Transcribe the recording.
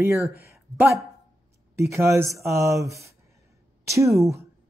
But because of two